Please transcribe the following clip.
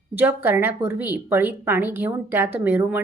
जप करण्यापूर्वी पळीत पाणी घेऊन त्यात मेरुमणी.